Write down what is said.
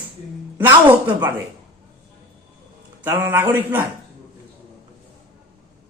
নাও হতে পারে, তারা নাগরিক নয়।